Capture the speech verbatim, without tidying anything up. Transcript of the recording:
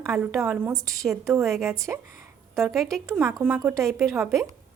আলুটা অলমোস্ট সেদ্ধ হয়ে গেছে। তরকারিটা একটু মাখো মাখো টাইপের হবে।